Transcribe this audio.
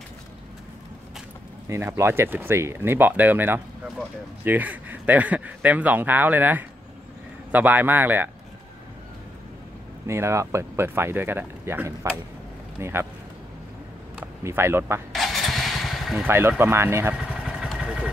นี่นะครับ174อันนี้เบาะเดิมเลยเนาะ ครับเบาะเดิม ยืนเต็มสองเท้าเลยนะ สบายมากเลยอ่ะ นี่แล้วก็เปิดไฟด้วยก็ได้ อยากเห็นไฟ นี่ครับ มีไฟรถปะมีไฟรถประมาณนี้ครับ